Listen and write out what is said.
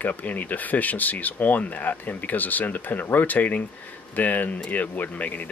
Up any deficiencies on that, and because it's independent rotating, then it wouldn't make any